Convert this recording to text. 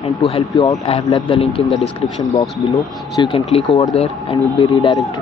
And to help you out, I have left the link in the description box below, so you can click over there and will be redirected.